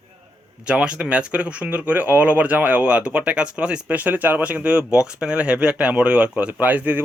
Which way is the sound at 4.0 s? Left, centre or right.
Right.